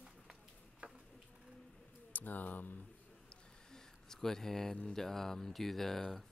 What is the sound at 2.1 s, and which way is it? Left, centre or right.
Speech, left.